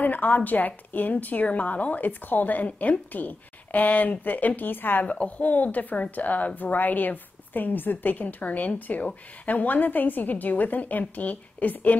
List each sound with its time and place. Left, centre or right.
0.0 s a woman's voice: left
5.0 s a woman's voice: left